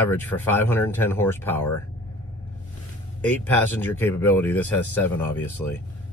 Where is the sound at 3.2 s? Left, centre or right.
Centre.